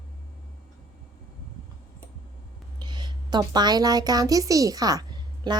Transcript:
ต่อไปรายการที่ 4 ค่ะ